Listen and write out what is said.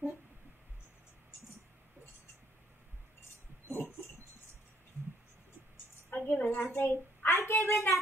I give it nothing. I give it nothing.